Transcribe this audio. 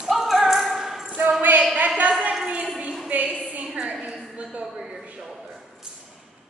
Over. So wait, that doesn't mean be facing her, it means look over your shoulder.